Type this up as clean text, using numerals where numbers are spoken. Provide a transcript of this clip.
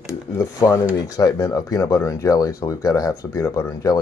The fun and the excitement of peanut butter and jelly, so we've got to have some peanut butter and jelly.